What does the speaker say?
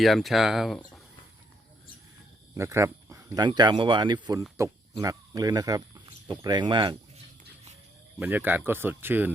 ยามเช้า นะครับ หลังจากเมื่อวานนี้ฝนตกหนักเลยนะครับ ตกแรงมาก บรรยากาศก็สดชื่น